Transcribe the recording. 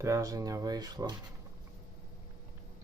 Пряження вийшло.